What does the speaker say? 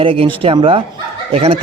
এগেনস্টে আমরা এখানে।